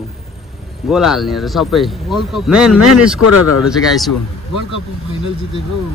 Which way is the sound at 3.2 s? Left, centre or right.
Left.